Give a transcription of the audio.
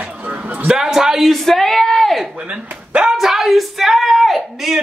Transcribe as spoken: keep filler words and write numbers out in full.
That's how you say it! Women. That's how you say it!